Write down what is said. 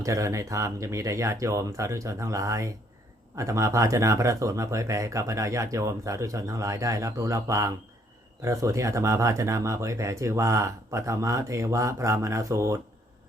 เจริญในธรรมจะมีแด่ญาติโยมสาธุชนทั้งหลาย อาตมาภาพจะนำพระสูตรมาเผยแผ่ให้กับบรรดาญาติโยมสาธุชนทั้งหลายได้รับรู้รับฟัง พระสูตรที่อาตมาภาพจะนำมาเผยแผ่ชื่อว่าปฐมเทวพราหมณสูตร